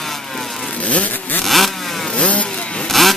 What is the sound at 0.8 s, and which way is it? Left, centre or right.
Vehicle, left.